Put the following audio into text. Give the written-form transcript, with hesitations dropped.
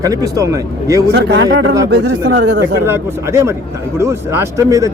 కనిపిస్తూ ఉన్నాయి. ఏ ఊరికి సార్, కాంట్రాక్టర్లను బెదిరిస్తున్నారు కదా ఎక్కడ దాకా అదే మరి ఇప్పుడు రాష్ట్రం మీద.